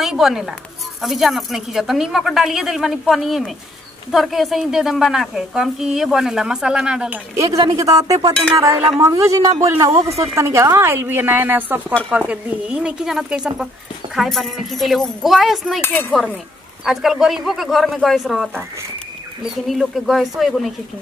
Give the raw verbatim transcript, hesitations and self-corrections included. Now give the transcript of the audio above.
नहीं बनेला। अभी जानत नहीं की जाता, नीमक डालिए दिल मानी पनिए में धर के ऐसे ही they them बना के, कम कि ये बनेला, मसाला ना डाला। एक जनी के तो अते पते ना रहेला, मम्मियो जी ना बोले ना, वो के सोचतनी कि हां आइल भी नया नया सब कर कर के दी, ई नहीं की जानत कैसन प- खाए पानी नहीं की कैले। वो गैस नहीं के घर में, आजकल गरीबों के घर में गैस रहता, लेकिन ई लोग के गैसो एगो नहीं के।